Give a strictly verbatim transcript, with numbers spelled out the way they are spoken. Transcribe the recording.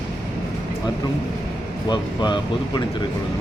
மற்றும் பொ- ப- பொதுப்பணித்துறை.